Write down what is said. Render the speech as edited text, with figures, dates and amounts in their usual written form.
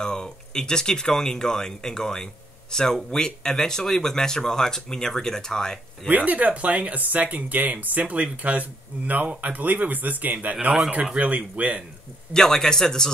So it just keeps going and going and going. So we eventually, with Master Mohocks, we never get a tie. Yeah. We ended up playing a second game simply because I believe it was this game that no one could really win. Yeah, like I said, this is